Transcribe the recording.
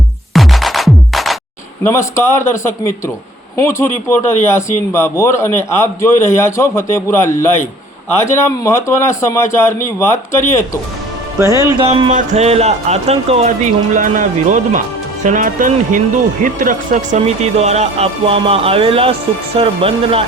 નમસ્કાર દર્શક મિત્રો, હું છું રિપોર્ટર યાસીન ભાભોર અને આપ જોઈ રહ્યા છો ફતેપુરા લાઈવ. આજના મહત્વના સમાચારની વાત કરીએ તો પહેલગામમાં થયેલા આતંકવાદી હુમલાના વિરોધમાં સનાતન હિન્દુ હિતરક્ષક સમિતિ દ્વારા આપવામાં આવેલા સુખસર બંધના.